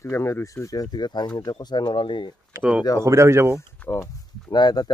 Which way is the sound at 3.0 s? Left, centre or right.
Right.